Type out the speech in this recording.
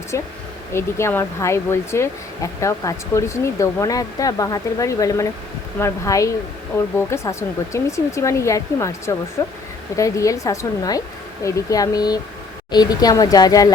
এদিকে আমার ভাই বলছে একটাও কাজ করিসনি, দেবো না একটা বাঁ হাতের বাড়ি বলে, মানে আমার ভাই ওর বউকে শাসন করছে, মিছিমিছি মানে ইয়ার্কি মারছে অবশ্য, এটা রিয়েল শাসন নয়। এইদিকে আমার যা যা।